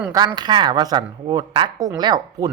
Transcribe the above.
กันค่ะว่าซั่น โอ้ ตักกุ้งแล้ว พุ้น